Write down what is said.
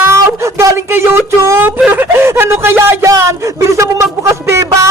Galing kay YouTube! Ano kaya yan? Bilisan mo magbukas, Bebang!